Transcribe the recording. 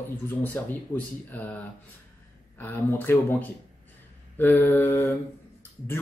Ils vous auront servi aussi à montrer aux banquiers. Du